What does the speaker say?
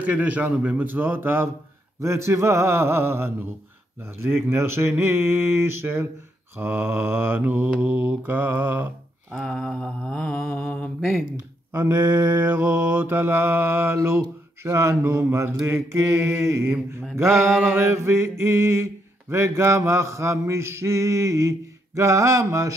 קידשנו במצוותיו וציוונו להדליק נר שני של חנוכה. אמן. הנרות הללו שאנו מדליקים, גם הרביעי וגם החמישי, גם.